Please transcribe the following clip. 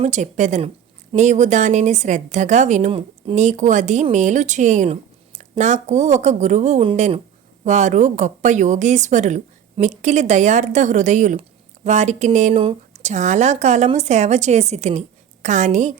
చెప్పెదను. నీవు దానిని శ్రద్ధగా వినుము, నీకు అది మేలు చేయును. నాకు ఒక గురువు ఉండెను. వారు గొప్ప యోగీశ్వరులు, మిక్కిలి దయార్థ హృదయులు. వారికి నేను చాలా కాలము సేవ చేసి తిని. కానీ.